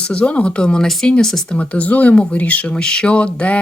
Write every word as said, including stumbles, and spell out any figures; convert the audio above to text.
Сезону готуємо насіння, систематизуємо, вирішуємо, що, де.